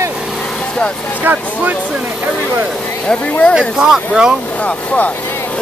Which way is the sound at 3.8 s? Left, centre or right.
Centre.